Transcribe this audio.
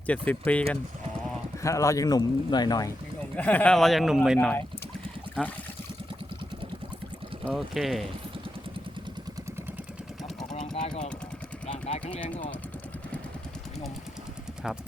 70 ปีกัน อ๋อ เรายังหนุ่มหน่อย ยังหนุ่ม ๆ เรายังหนุ่มหน่อยๆฮะโอเค ครับออกกำลังกายก็ร่างกายแข็งแรงก็หนุ่ม ครับ